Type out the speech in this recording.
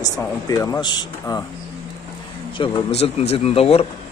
En PMH. شوفوا مازلت نزيد ندور.